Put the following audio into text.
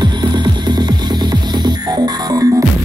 (no speech)